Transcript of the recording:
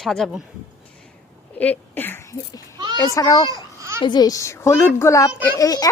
সাজাবো। এছাড়াও এই যে হলুদ গোলাপ, এই।